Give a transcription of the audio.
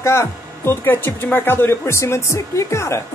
Todo que é tipo de mercadoria por cima disso aqui, cara.